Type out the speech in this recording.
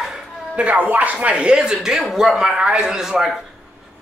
Nigga, I washed my hands and then rub my eyes, and it's like.